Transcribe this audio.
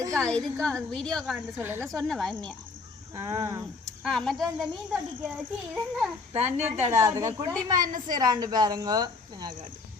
இதுக்கா வீடியோ காண்டு சொல்லல சொன்ன வாய்மையா. மற்ற இந்த மீன் தொட்டிக்கு வச்சு இது என்ன? தண்ணி தடாதுங்க. குட்டிமா என்ன செய்யறான்னு பாருங்க.